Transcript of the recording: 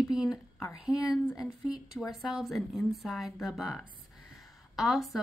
Keeping our hands and feet to ourselves and inside the bus. Also,